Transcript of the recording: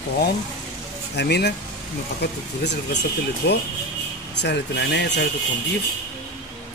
طعام آمنة، ملحقات تتغسل في غسالة الأطباق، سهلة العناية، سهلة التنظيف.